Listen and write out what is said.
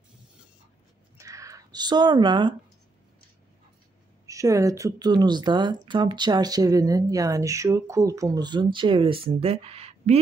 Sonra şöyle tuttuğunuzda tam çerçevenin, yani şu kulpumuzun çevresinde bir